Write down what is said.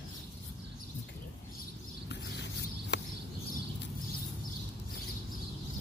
Okay.